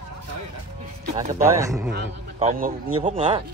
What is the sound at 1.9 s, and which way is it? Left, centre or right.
A man's voice, right.